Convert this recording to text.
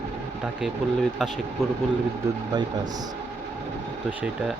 ডাকে পল্লী আশেকপুর পল্লী বিদ্যুৎ বাইপাস। তো সেটা।